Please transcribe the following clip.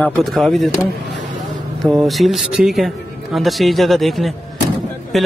आपको दिखा भी देता हूँ। तो सील्स ठीक है, अंदर से ये जगह देख लें।